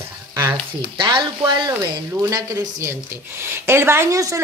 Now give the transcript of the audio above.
Así, tal cual lo ven, luna creciente. El baño se lo